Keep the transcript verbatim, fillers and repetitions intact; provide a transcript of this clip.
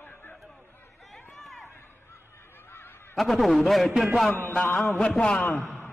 Các cầu thủ đội Tuyên Quang đã vượt qua.